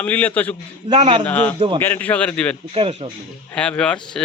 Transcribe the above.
আমি নিলে তো না, দেবো না। গ্যারান্টি সহকারে দিবেন। কেন সব নেবো? হ্যাঁ ভিউয়ার্স।